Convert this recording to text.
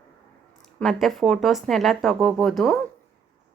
ಮತ್ತು ಫೋಟೋಸ್ನೆಲ್ಲ ತಗೋಬೋದು.